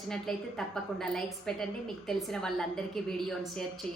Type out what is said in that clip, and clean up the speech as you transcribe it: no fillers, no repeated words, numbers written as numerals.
నచ్చినట్లయితే తప్పకుండా లైక్స్ పెట్టండి. మీకు తెలిసిన వాళ్ళందరికీ వీడియోని షేర్ చేయండి.